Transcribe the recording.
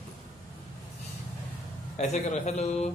ऐसे करो, हेलो।